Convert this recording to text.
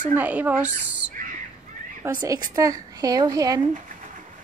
Siden af i vores ekstra have herinde.